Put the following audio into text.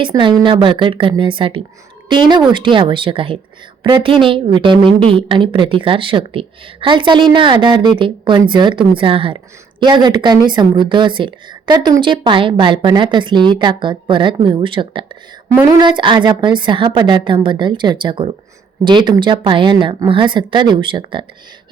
स्नायूंना बळकट करण्यासाठी तीन गोष्टी आवश्यक आहेत: प्रथिने, व्हिटॅमिन डी आणि प्रतिकार शक्ती. हालचालींना आधार देते, पण जर तुमचा आहार या घटकांनी समृद्ध असेल तर तुमचे पाय बालपणात असलेली ताकद परत मिळवू शकतात. म्हणूनच आज आपण सहा पदार्थांबद्दल चर्चा करू, जे तुमच्या पायांना महासत्ता देऊ शकतात.